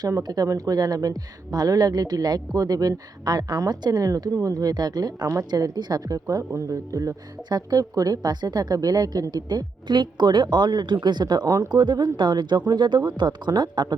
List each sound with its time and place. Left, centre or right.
0.2 s speech: right
11.4 s speech: right
11.7 s speech: right